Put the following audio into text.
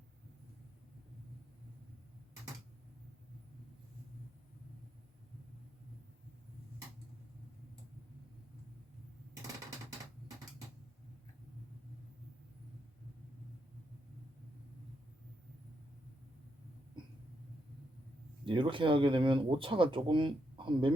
이렇게 하게 되면 오차가 조금 한 몇